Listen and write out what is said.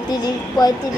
35।